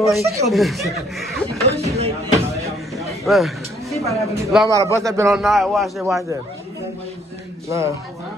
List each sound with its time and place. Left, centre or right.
0.1 s a man's voice: centre
1.6 s speech: centre
2.6 s a sound: centre
4.0 s a man's voice: centre
7.6 s a man's voice: centre